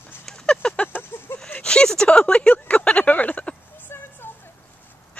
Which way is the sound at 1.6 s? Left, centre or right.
Centre.